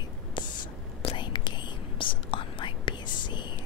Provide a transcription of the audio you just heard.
Playing games on my PC.